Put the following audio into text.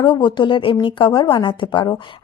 বোতলের এমনি কভার বানাতে পারো।